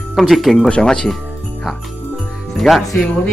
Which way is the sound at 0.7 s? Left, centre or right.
Centre.